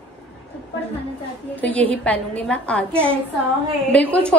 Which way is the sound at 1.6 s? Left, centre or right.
Centre.